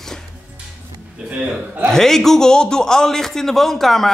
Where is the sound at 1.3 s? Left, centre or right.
Centre.